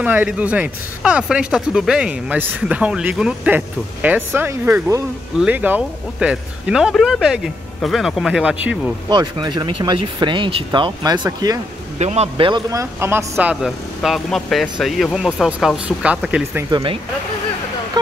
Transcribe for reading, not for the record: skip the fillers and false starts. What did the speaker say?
Na L200. Ah, a frente tá tudo bem, mas dá um ligo no teto. Essa envergou legal o teto. E não abriu o airbag. Tá vendo como é relativo? Lógico, né? Geralmente é mais de frente e tal. Mas essa aqui deu uma bela de uma amassada. Tá alguma peça aí. Eu vou mostrar os carros sucata que eles têm também.